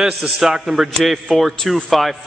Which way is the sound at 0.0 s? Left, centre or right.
Centre.